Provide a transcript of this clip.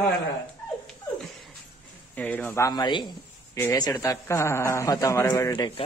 వీడు మా బామ్మది వేసాడు తక్క మొత్తం మరగొడ్డు.